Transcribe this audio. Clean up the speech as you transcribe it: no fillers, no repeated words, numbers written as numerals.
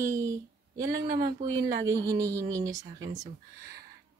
Yan lang naman po yung laging hinihingi nyo sa akin. So,